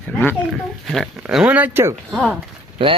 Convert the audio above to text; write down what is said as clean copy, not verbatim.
હું નાખ્યું? હા. લે.